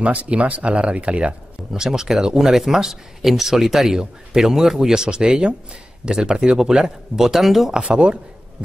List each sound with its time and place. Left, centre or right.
0.0 s speech: right
1.7 s speech: centre
7.8 s a man's voice: right